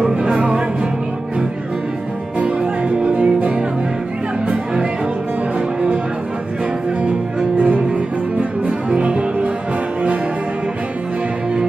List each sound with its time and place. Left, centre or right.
0.0 s music: right
2.3 s music: right
7.5 s music: right